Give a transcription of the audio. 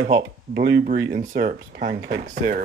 IHOP blueberry and syrups pancake cereal.